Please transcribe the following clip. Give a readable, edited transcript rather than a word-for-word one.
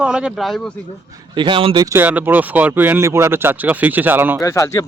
অনেকে ড্রাইভও শিখে। এখানে এমন দেখছো একটা পুরো স্করপিও এনলি পুরো একটা চার চাকা ফিকছে চালানো। Guys, আজকে।